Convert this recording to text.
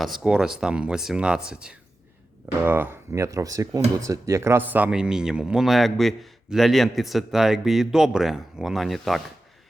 Скорость там 18 метрів в секунду, це якраз самий мінімум. Воно якби для ленти це та якби і добре, вона не так.